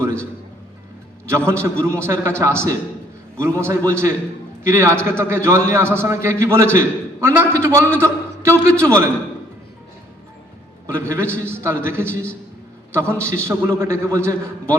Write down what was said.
করেছে। যখন সে গুরুমশাইয়ের কাছে আসে, গুরুমশাই বলছে, কিরে আজকে তোকে জল নিয়ে আসার সময় কে কি বলেছে? বলে, না কিছু বলেনি তো, কেউ কিচ্ছু বলেনি। বলে ভেবেছিস, তাহলে দেখেছিস? তখন শিষ্যগুলোকে ডেকে বলছে, বল।